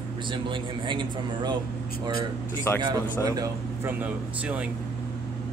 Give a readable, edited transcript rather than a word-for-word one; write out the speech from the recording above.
Resembling him hanging from a rope or peeking out of a window from the ceiling.